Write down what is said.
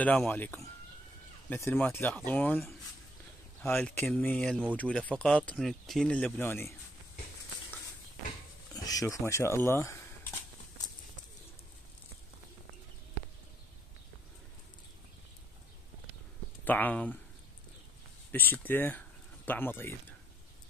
السلام عليكم. مثل ما تلاحظون هاي الكمية الموجودة فقط من التين اللبناني. شوف ما شاء الله. طعام بالشتاء طعمه طيب.